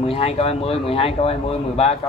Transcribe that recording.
12 k 20, 12 k 20, 13 k.